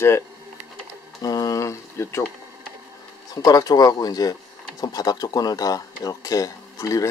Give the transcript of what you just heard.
이제 이쪽 손가락 쪽하고 이제 손바닥 쪽 끈을 다 이렇게 분리를.